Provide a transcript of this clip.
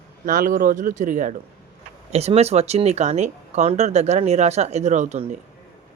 4 రోజులు తిరిగాడు. SMS వచ్చింది కానీ కౌంటర్ దగ్గర నిరాశ ఎదురవుతుంది.